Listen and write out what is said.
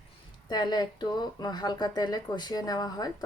তেলে একটু হালকা তেলে কষিয়ে নেওয়া হয়।